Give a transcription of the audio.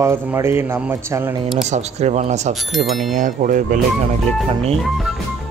பார்க்கறதுக்கு முன்னாடி நம்ம சேனலை நீங்கள் இன்னும் சப்ஸ்கிரைப் பண்ணலாம், சப்ஸ்கிரைப் பண்ணிங்க. கூடவே பெல் ஐக்கானை கிளிக் பண்ணி.